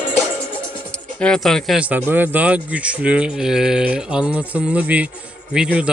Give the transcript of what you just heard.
Evet arkadaşlar, böyle daha güçlü, anlatımlı bir video.